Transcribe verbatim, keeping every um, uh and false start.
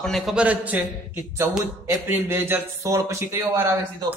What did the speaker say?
આપણને ખબર જ છે કે ચૌદ એપ્રિલ બે હજાર સોળ પછી કયો વાર આવે સીધો?